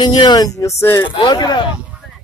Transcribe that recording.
And you, and you'll see. Look it up.